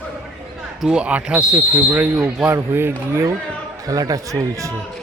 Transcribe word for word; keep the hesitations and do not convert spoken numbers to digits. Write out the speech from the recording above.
Two আঠাশে ফেব্রুয়ারি over হয়ে গিয়েও খেলাটা চলছে।